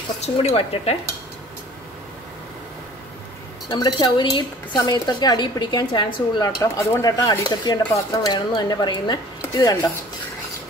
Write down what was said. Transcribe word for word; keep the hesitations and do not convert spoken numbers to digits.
കുറച്ചും കൂടി വറ്റട്ടെ. നമ്മുടെ ചൗരി ഈ സമയത്തൊക്കെ അടി പിടിക്കാൻ ചാൻസ് കൂടുതലാട്ടോ. അതുകൊണ്ടാട്ടോ അടി കട്ടിയേണ്ട പാത്രം വേണമെന്ന് തന്നെ പറയുന്നത്. ഇത് കണ്ടോ?